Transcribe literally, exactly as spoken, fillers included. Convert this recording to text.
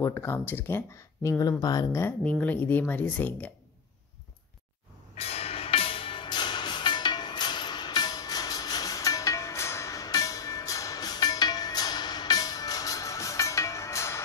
போட்டு காமிச்சிருக்கேன். நீங்களும் பாருங்கள், நீங்களும் இதே மாதிரி செய்யுங்க.